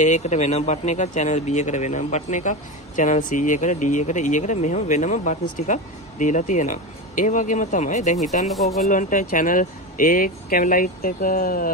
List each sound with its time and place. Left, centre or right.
0.0 s speech: left
8.5 s speech: centre
8.8 s speech: left